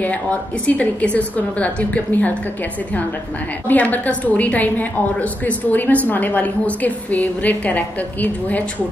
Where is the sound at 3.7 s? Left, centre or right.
Centre.